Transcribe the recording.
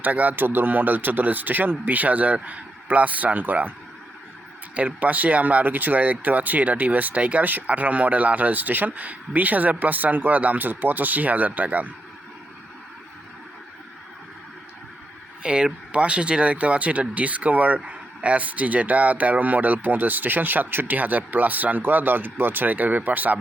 টাকা, 14 model, 14 registration, 20,000 plus run করা। এর পাশে আমরা আরও কিছু গাড়ি দেখতে পাচ্ছি। এটা TVS striker, 18 model, 18 registration, 20,000 plus run করা, দাম হচ্ছে 85,000 টাকা। এর পাশে যেটা দেখতে পাচ্ছি, এটা ডিসকভার এসটি, যেটা 13 model, 15 registration, 67,000 plus run করা, 10 বছরের পেপারস।